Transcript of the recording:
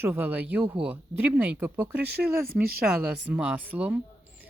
Його дрібненько покришила, змішала з маслом.